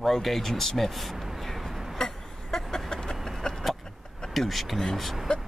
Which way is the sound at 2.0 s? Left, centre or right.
Left.